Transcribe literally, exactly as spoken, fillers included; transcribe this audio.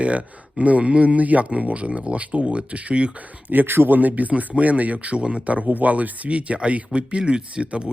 Ну, ну ніяк не може не влаштовувати, що їх, якщо вони бізнесмени, якщо вони торгували в світі, а їх випілюють з світової.